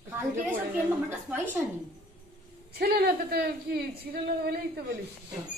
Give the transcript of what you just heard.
কালকে এসব কেন, আমার কাছে পয়সা নেই। ছিল না তো কি ছিল না বলেই তো বলিস।